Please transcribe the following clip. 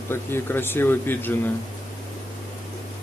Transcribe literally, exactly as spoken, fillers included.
Такие красивые пиджины.